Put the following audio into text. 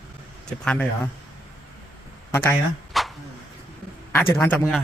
7,000เลยเหรอ มาไกลนะ อ่ะ7,000จับมืออ่ะ